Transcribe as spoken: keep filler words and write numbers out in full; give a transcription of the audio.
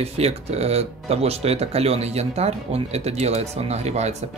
Эффект э, того, что это каленый янтарь, он это делается, он нагревается.